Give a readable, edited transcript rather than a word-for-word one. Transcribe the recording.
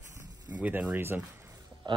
Within reason.